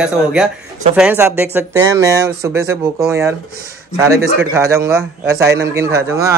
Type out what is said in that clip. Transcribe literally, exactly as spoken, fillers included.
ऐसा हो गया। सो फ्रेंड्स आप देख सकते हैं मैं सुबह से भूखा हूँ यार, सारे बिस्किट खा जाऊंगा और सारी नमकीन खा जाऊंगा।